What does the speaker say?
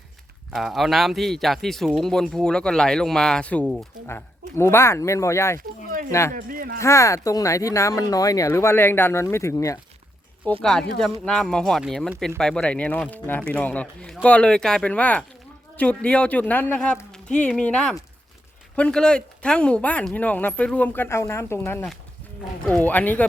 เอาน้ำที่จากที่สูงบนภูแล้วก็ไหลลงมาสู่หมู่บ้านเมนบ่ยายนะ ถ้าตรงไหนที่น้ำมันน้อยเนี่ย หรือว่าแรงดันมันไม่ถึงเนี่ย โอกาสที่จะน้ำมาฮอดเนี่ยมันเป็นไปบ่ได้แน่นอนนะพี่น้องเนาะ ก็เลยกลายเป็นว่าจุดเดียวจุดนั้นนะครับ ที่มีน้ำ เพิ่นก็เลยทั้งหมู่บ้านพี่น้องนะไปรวมกันเอาน้ำตรงนั้นนะ โอ้ อันนี้ก็